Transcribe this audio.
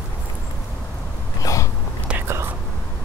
Non, d'accord.